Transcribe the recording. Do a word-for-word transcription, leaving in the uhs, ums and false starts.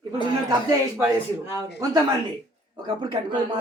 ఇప్పుడు మిమ్మల్ని కబ్జా చేసి పడేసిరు కొంతమంది. ఒకప్పుడు కట్టుకోలు.